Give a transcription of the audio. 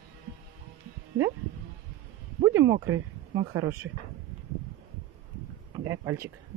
Да? Будем мокрые, мой хороший. Дай пальчик.